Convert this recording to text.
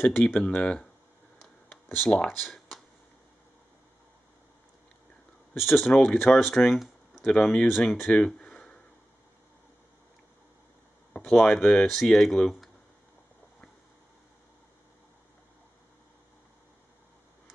To deepen the slots. It's just an old guitar string that I'm using to apply the CA glue.